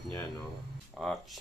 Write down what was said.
Niya, no? At